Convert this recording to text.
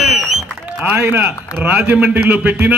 ఆయన రాజమండ్రిలో పెట్టిన.